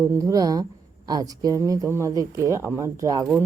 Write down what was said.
বন্ধুরা, আজকে আমি তোমাদেরকে আমার ড্রাগন